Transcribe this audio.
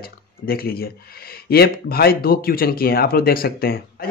देख लीजिए, ये भाई दो क्वेश्चन किए हैं, आप लोग देख सकते हैं।